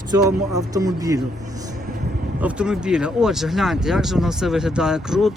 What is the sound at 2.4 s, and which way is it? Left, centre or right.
Speech, centre.